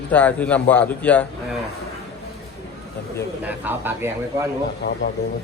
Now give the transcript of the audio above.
ทาที่นำบ่อาบทุกเทีย เออ หน้าขาวปากแดงไว้ก่อนหนู ขาวปากแดง.